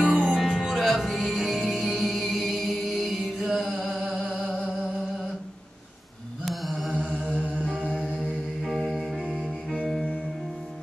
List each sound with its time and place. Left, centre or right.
0.2 s music: centre
6.4 s mantra: centre
7.2 s music: right
8.6 s music: centre